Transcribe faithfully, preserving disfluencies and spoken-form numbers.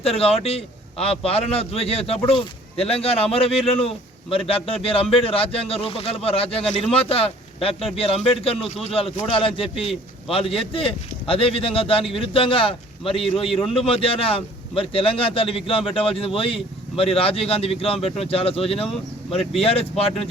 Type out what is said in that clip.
కాబట్టి ఆ పాలన చేసేటప్పుడు తెలంగాణ అమరవీరులను మరి డాక్టర్ బిఆర్ అంబేద్కర్, రాజ్యాంగ రూపకల్ప రాజ్యాంగ నిర్మాత డాక్టర్ బిఆర్ అంబేద్కర్ను చూడాలి చూడాలని చెప్పి వాళ్ళు చేస్తే, అదేవిధంగా దానికి విరుద్ధంగా మరి ఈ రో- ఈ రెండు మధ్యాహ్న మరి తెలంగాణ తల్లి విగ్రహం పెట్టవలసింది పోయి మరి రాజీవ్ గాంధీ విగ్రహం పెట్టడం చాలా శోచనీయము. మరి బీఆర్ఎస్ పార్టీ నుంచి.